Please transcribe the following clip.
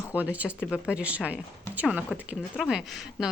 Ходить, зараз тебе порішає. Чого вона котиків не трогає?